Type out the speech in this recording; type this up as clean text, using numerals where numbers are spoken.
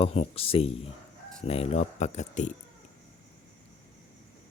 64 ในรอบปกติ